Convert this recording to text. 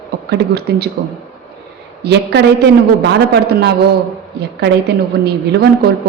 ఒక్కటి గుర్తుంచుకో, ఎక్కడైతే నువ్వు బాధపడుతున్నావో, ఎక్కడైతే నువ్వు నీ విలువను.